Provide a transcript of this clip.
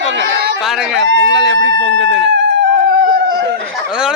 பாருங்க பொங்கல் எப்படி பொங்குதுன்னு.